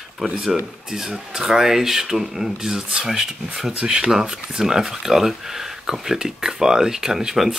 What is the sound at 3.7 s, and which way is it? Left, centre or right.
Speech, right.